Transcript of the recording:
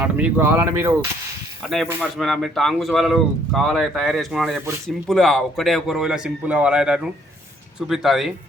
మీకు కావాలంటే మీరు అట్లా ఎప్పుడు మర్చిపోయినా మీరు టాంగూస్ వలలు కావాలి తయారు చేసుకున్నాను ఎప్పుడు సింపుల్గా ఒక్కటే ఒక రోజులో సింపుల్గా వల చూపిస్తుంది.